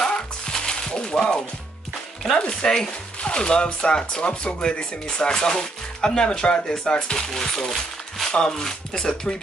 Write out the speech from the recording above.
Socks. Oh wow. Can I just say, I love socks, so I'm so glad they sent me socks. I hope, I've never tried their socks before, so it's a 3